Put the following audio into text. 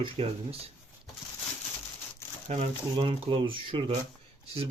Hoş geldiniz. Hemen kullanım kılavuzu şurada. Siz